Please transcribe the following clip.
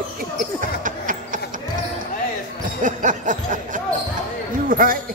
You right.